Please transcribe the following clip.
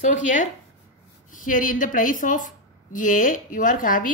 So here in the place of A you are having.